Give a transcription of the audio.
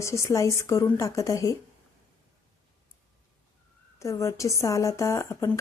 असे स्लाइस करून टाकत आहे. तर वरचे साल आता आपण.